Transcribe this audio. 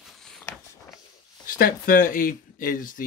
Step 30 is the